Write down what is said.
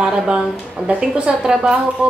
Para bang pagdating ko sa trabaho ko,